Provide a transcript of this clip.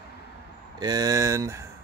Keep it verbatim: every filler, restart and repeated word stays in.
In